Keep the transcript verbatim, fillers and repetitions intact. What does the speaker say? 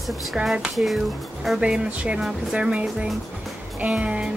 Subscribe to everybody on this channel because they're amazing. And